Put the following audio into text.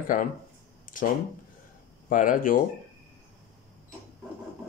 Acá son para yo.